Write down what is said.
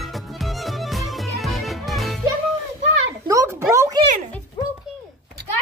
Stand on the pad. No, it's broken. It's broken.